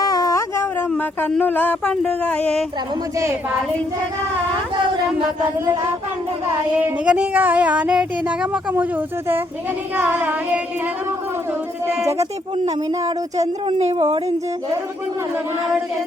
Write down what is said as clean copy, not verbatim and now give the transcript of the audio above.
గౌరమ్మ కన్నుల పండుగయే. క్రమము చే పాలించగా గౌరమ్మ కన్నుల పండుగాయే. నిగనిగా యానేటి నగముఖము చూచుతే. నిగనిగా నేటి నగముఖము చూచితే. జగతి పున్నమి నాడు చంద్రుణ్ణి ఓడించి. జరుగుతున్న నాడు.